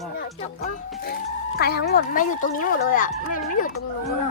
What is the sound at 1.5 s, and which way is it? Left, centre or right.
Speech, left.